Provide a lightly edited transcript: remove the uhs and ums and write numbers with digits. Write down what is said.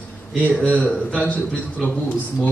И также Приту Прабху смог.